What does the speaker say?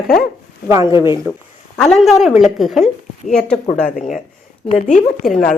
வாங்க வேண்டும். அலங்கார விளக்குகள் ஏற்றக்கூடாதுங்க. இந்த தீபத்திருநாள்.